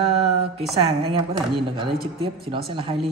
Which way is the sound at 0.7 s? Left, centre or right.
Centre.